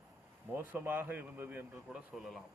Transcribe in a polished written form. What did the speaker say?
மோசமாக இருந்தது என்று கூட சொல்லலாம்.